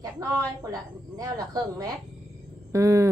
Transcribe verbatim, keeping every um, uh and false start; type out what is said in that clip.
จักหน้อยพุ่นละแนวละครึ่งแมตร อืม